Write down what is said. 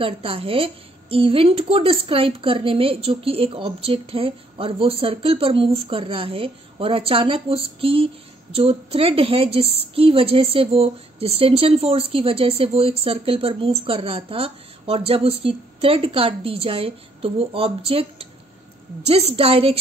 करता है इवेंट को डिस्क्राइब करने में, जो कि एक ऑब्जेक्ट है और वो सर्कल पर मूव कर रहा है और अचानक उसकी जो थ्रेड है जिसकी वजह से वो, जिस टेंशन फोर्स की वजह से वो एक सर्कल पर मूव कर रहा था, और जब उसकी थ्रेड काट दी जाए तो वो ऑब्जेक्ट जिस डायरेक्शन।